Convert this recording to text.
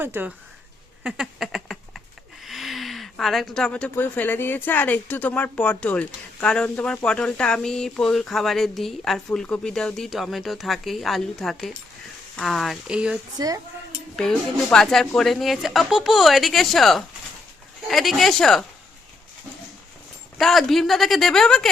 Tomato আর একটা tomato পুরো ফেলে দিয়েছে, আর একটু তোমার পটল, কারণ তোমার পটলটা আমি খাবারে দিই, আর ফুলকপিটাও দিই, টমেটো থাকেই, আলু থাকে। আর এই হচ্ছে পেউ কিন্তু বাজার করে নিয়েছে। ও পুপু, এদিকে এসো, এদিকে এসো। তা ভীম দাদাকে দেবে আমাকে?